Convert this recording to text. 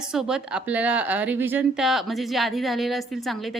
सोबत आपल्याला रिव्हिजन त्या म्हणजे जे आधी झालेलं असतील चांगले.